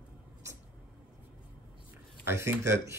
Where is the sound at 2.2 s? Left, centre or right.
Right.